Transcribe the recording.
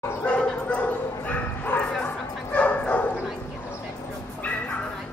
You know, sometimes when I get those extra photos that I.